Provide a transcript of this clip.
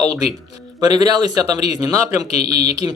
Аудит. Перевірялися там різні напрямки і яким.